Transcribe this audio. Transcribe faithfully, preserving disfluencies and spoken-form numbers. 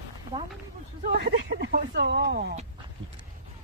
나뭇잎을 주워야 되겠네, 벌써.